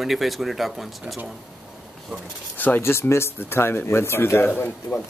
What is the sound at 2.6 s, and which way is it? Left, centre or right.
Speech, left.